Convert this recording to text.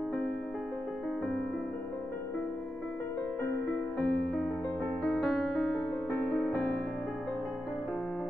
(no speech)